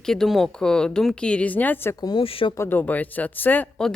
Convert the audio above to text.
Думки різняться, кому що подобається. Це один.